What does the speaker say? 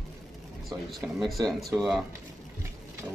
So you're just gonna mix it into a